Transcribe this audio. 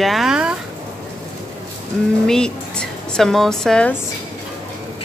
Meat samosas.